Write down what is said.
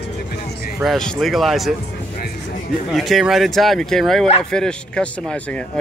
Fresh, legalize it. You came right in time. You came right when I finished customizing it. Oh,